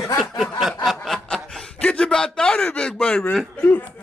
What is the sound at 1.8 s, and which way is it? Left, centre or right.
Speech, left.